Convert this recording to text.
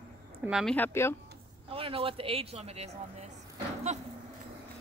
Can Mommy help you? I want to know what the age limit is on this.